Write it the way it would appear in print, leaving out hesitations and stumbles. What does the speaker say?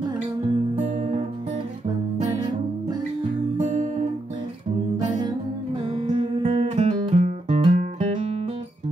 Bum, bum, ba-dum, bum, bum, ba-dum, bum.